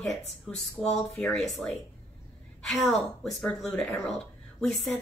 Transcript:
Hits, who squalled furiously. "Hell," whispered Lou to Emerald. "We said